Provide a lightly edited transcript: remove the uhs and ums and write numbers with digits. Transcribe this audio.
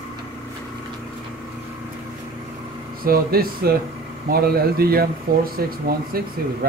So this model LDM4616 is